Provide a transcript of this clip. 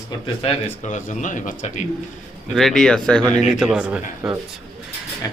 করতে চায়, রেস করার জন্য এই বাচ্চাটি রেডি আছে, এখনই নিতে পারবে। হ্যাঁ। আচ্ছা।